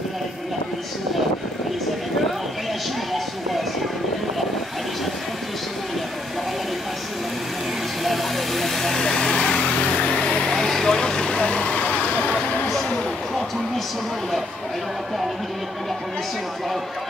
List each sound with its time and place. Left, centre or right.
8.0 s vehicle: centre
9.0 s vehicle: centre
11.4 s vehicle: left